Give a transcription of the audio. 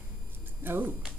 Oh.